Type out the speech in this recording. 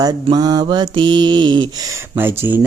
Padmavati.